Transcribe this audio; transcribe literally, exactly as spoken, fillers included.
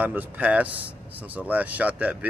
Time has passed since I last shot that video.